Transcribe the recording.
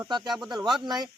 होता, त्याबद्दल वाद नाही.